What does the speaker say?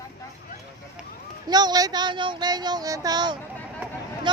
ยกเลยเจ้า ยกเลย ยกเลยเจ้า ย